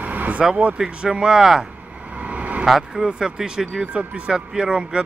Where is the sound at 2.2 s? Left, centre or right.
Right.